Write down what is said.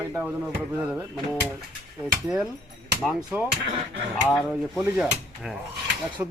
এটা ওজনের উপরে বোঝা যাবে, মানে এই তেল, মাংস আর ওই যে কলিজা। হ্যাঁ। 100।